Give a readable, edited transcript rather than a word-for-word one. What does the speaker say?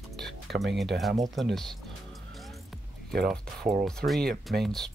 Coming into Hamilton is you get off the 403 at Main.